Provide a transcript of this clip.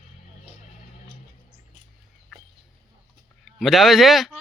મજા આવે છે?